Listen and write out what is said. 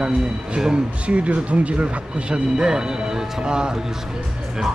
지금 수유리로 둥지를 바꾸셨는데 아니요, 예, 잠깐 거기 있습니다. 예.